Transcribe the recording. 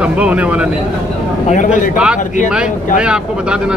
संभव होने वाला नहीं। अगर वो लेटर फर्जी है तो मैं आपको बता देना।